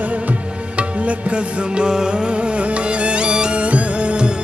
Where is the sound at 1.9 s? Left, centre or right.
Centre.